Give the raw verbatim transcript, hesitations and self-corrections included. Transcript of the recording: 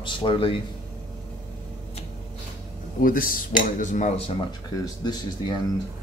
Slowly. With this one it doesn't matter so much because this is the end.